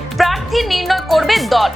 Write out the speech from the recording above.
প্রার্থী নির্ণয় করবে দল।